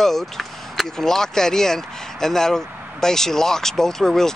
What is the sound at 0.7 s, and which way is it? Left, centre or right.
Speech, centre.